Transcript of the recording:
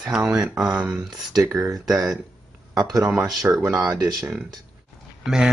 Talent sticker that I put on my shirt when I auditioned. Man.